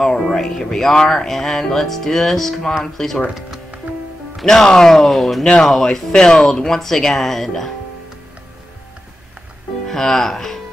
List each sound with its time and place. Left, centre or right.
0.0 s speech: centre
4.4 s speech: centre
9.8 s speech: centre